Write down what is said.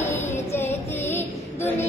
چئي ٿي.